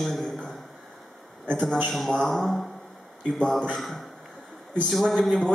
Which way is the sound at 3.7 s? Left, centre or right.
Centre.